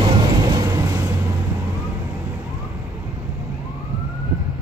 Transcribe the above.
(no speech)